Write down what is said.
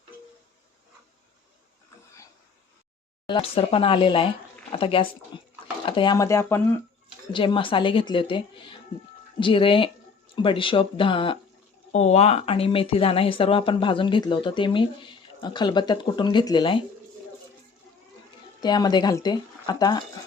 लालसरपणा आलेला आहे. आता यामध्ये आपण जे मसाले घेतले होते, जिरे, बडीशोप, ओवा आणि मेथीदाणा हे सर्व आपण भाजून घेतलं होतं, ते मी खलबत्त्यात कुटून घेतलेलं आहे, त्यामध्ये घालते. आता.